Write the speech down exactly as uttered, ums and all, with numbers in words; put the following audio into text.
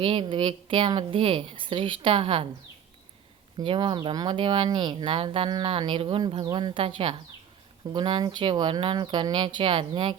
व्यक्तींमध्ये श्रेष्ठ आहात. जेव्हा ब्रह्मदेवाने नारदांना निर्गुण भगवंताच्या गुणांचे वर्णन करण्याची आज्ञा.